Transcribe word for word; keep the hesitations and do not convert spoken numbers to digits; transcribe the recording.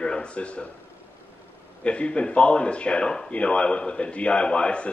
Your own system. If you've been following this channel, you know I went with a D I Y system.